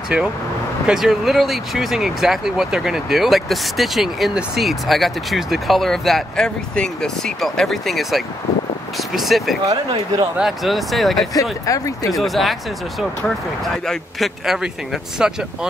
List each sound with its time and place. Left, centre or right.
0.1 s speech: centre
0.8 s speech: centre
10.6 s speech: centre
11.6 s speech: left
12.1 s speech: centre
14.4 s speech: centre